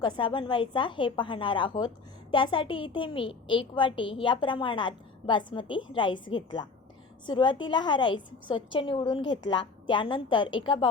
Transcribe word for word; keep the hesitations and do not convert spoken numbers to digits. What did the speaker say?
कसा बनवायचा हे पाहणार आहोत. त्यासाठी इथे मी एक वाटी या प्रमाणात बासमती राईस घेतला. सुरुवातीला हा राईस स्वच्छ निवडून घेतला. त्यानंतर एका.